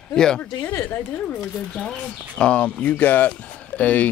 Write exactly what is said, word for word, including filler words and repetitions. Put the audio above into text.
Yeah. Whoever did it, they did a really good job. Um, you got a